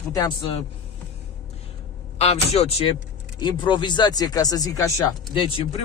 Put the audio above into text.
Puteam să am și eu ce improvizație, ca să zic așa. Deci, în primul